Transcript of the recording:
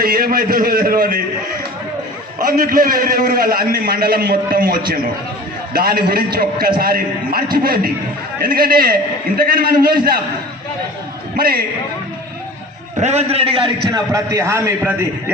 ఏమైతుందో తెలియదు. అందుట్లో వేరే ఊరు వాళ్ళు అన్ని మండలం మొత్తం వచ్చిండ్రు. దాని గురించి ఒక్కసారి మర్చిపోండి. ఎందుకంటే ఇంతకని మనం చూసినాం. మరి రేవంత్ రెడ్డి గారు ఇచ్చిన ప్రతి హామీ, ప్రతి.